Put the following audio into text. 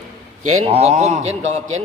เจนควบคุมเจนรองกับเจน